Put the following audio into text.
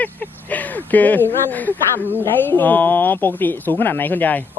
คือ นี่มันต่ำได้นี่ อ๋อ ปกติสูงขนาดไหนคุณยาย